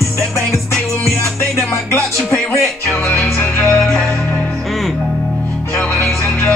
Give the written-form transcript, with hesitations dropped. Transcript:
That banger stay with me, I think that my Glock should pay rent. Cuban links and drug habits. Cuban links and drug.